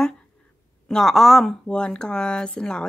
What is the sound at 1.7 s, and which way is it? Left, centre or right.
Speech, centre.